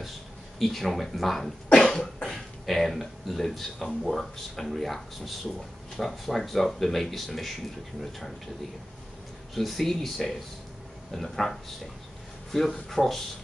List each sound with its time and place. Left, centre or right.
0.6 s speech: centre
1.9 s cough: left
2.6 s speech: centre
9.6 s speech: centre